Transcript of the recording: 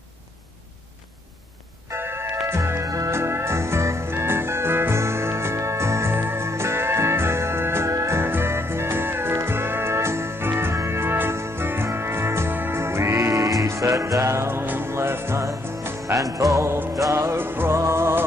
We sat down last night and talked our problems.